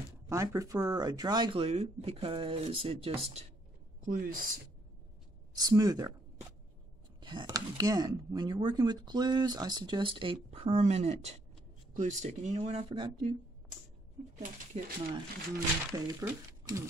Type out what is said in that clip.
I prefer a dry glue because it just glues smoother. Okay, again, when you're working with glues, I suggest a permanent glue stick. And you know what I forgot to do? I forgot to get my glue paper.